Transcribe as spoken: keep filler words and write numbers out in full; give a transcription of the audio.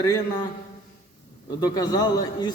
Катерина доказала.